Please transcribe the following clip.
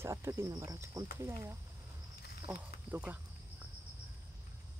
저 앞쪽에 있는 거랑 조금 틀려요. 녹아.